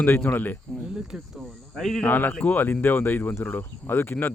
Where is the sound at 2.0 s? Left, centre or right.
Left.